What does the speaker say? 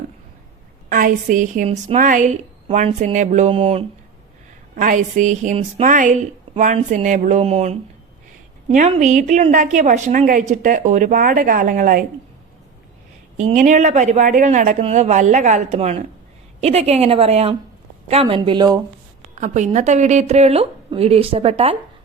I see him smile once in a blue moon. I see him smile once in a blue moon. ഞാൻ വീട്ടിലുണ്ടാക്കിയ ഭക്ഷണം കഴിച്ചിട്ട് ഒരുപാട് കാലങ്ങളായി. ഇങ്ങനെയുള്ള പരിപാടികൾ നടക്കുന്നത് വല്ല കാലത്തുമാണ്. ഇതൊക്കെ എങ്ങനെ പറയാം? Comment below. അപ്പോൾ ഇന്നത്തെ വീഡിയോ ഇത്രയേ ഉള്ളൂ. വീഡിയോ ഇഷ്ടപ്പെട്ടാൽ